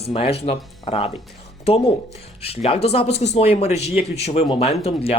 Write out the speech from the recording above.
Безмежно радий. Тому шлях до запуску основної мережі є ключовим моментом для